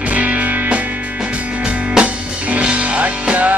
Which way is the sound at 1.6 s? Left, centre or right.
Right.